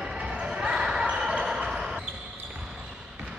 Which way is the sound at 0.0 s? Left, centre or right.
Centre.